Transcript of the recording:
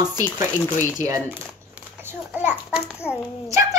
Secret ingredient. Chocolate buttons.